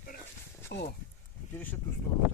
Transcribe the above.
О, теперь ще ту сторону.